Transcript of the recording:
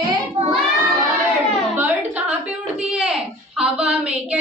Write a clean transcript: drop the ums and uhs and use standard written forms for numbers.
Bird. Bird कहाँ पे उड़ती है? हवा में।